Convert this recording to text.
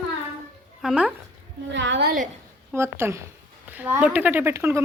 అమ్మా. నువ్వు రావాలి. వస్తాను. బొట్టు కట్టే పెట్టుకుని.